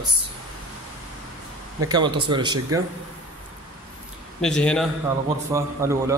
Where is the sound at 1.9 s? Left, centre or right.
Centre.